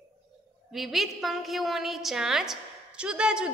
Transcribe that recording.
વિવિધ પંખીઓની ચાંચ જુદા જુદા.